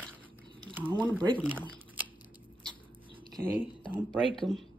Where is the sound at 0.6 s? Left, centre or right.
Centre.